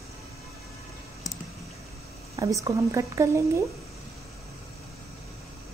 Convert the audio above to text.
अब इसको हम कट कर लेंगे।